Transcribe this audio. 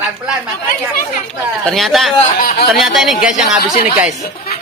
Pelan-pelan makanya. Ternyata ini guys yang habis ini guys.